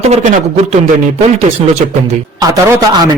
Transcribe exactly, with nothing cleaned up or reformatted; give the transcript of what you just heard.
అంతవరకు నాకు గుర్తుందని police station లో చెప్పింది. ఆ తర్వాత ఆమె.